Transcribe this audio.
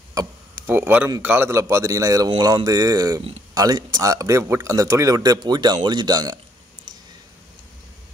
அப்போது வரும் காலத்தில் பார்த்துட்டிங்கன்னா இதில் இவங்களாம் வந்து அப்படியே அந்த தொழிலை விட்டு போயிட்டாங்க, ஒழிஞ்சிட்டாங்க.